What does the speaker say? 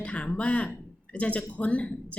ถามว่าอาจารย์จะค้น